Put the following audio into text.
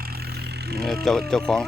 เนี่ยเจ้าของ